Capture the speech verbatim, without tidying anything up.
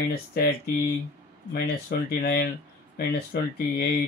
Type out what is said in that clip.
Minus thirty, minus twenty-nine, minus twenty-eight.